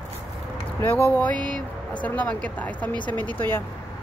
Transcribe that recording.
Luego voy a hacer una banqueta. Ahí está mi cementito ya.